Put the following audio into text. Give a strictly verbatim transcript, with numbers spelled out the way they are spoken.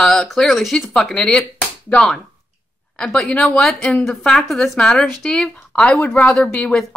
Uh, clearly she's a fucking idiot. Gone. But you know what? In the fact of this matter, Steve, I would rather be with